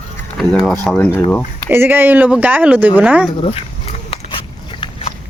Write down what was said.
এই জায়গা সাজান হইব। এই জায়গায় গায়ে হলুদ হইব না?